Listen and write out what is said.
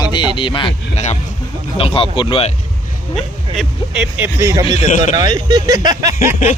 ที่ดีมากนะครับ ต้องขอบคุณด้วย FC เขามีแต่ตัวน้อย